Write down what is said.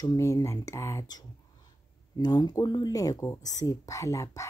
13, Nonkululeko Siphalaphala.